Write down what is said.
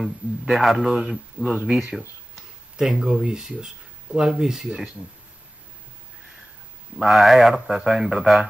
Dejar los vicios. Tengo vicios. ¿Cuál vicio? Sí, sí. Hay hartas, en verdad.